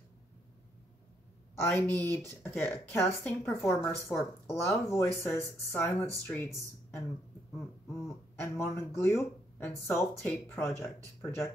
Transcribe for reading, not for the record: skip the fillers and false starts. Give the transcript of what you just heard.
I need, okay, casting performers for Loud Voices, Silent Streets, and Monoglue and Self-Tape Project.